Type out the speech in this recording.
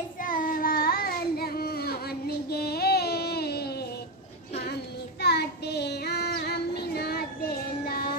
सवाल होणगे। हामी साडे आमिना दे लाल।